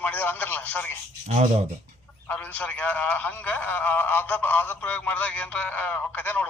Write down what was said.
ಮಾಡಿದಾರ ಅಂದ್ರಲ್ಲ ಸರ್ಗೆ. ಹೌದೌದು. ಅರವಿಂದ್ ಸರ್ಗೆ ಹಂಗ ಅದ ಪ್ರಯೋಗ ಮಾಡಿದಾಗ ಏನ್ರ ಹೊಕ್ಕತೆ.